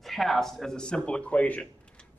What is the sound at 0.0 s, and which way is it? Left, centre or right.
Speech, centre.